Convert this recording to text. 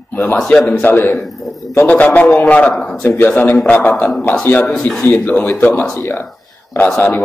Maksiat misalnya, contoh gampang wong melarat lah, sing biasa ning perapatan. Maksiat itu siji, ndelok wong wedok maksiat. Ngrasani.